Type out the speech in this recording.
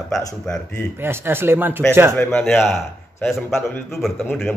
Bapak Subardi. PSS Sleman Jogja. PSS Sleman ya. Saya sempat waktu itu bertemu dengan